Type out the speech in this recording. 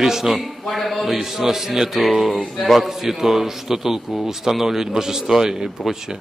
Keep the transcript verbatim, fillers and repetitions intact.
Кришну. Но если у нас нету бхакти, то что толку устанавливать божества и прочее?